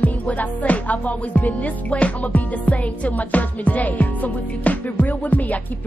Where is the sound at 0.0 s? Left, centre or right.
Left.